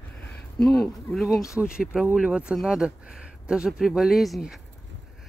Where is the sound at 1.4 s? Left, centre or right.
Left.